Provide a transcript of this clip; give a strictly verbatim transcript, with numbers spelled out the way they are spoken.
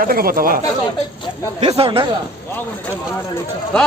అడ్డంగా పోతావా? తీస్తా ఉండా.